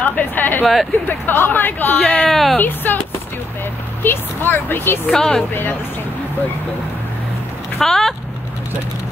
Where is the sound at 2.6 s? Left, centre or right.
Left.